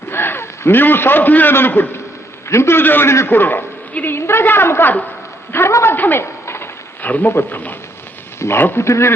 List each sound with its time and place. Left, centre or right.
0.1 s a man's voice: left
2.5 s a woman's voice: left
5.9 s a sound: left
7.1 s a woman's voice: left